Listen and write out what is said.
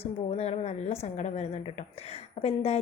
പോകുന്ന കാണുമ്പോൾ നല്ല സങ്കടം വരുന്നുണ്ട് കേട്ടോ. അപ്പോൾ എന്തായാലും.